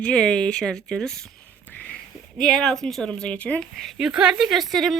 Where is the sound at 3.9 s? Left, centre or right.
Centre.